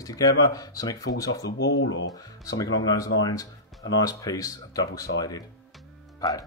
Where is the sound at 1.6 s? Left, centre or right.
Left.